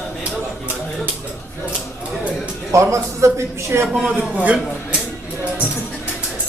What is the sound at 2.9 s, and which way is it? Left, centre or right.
Speech, right.